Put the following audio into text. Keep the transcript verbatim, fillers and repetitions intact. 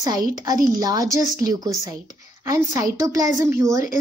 Are the largest leukocyte and cytoplasm here is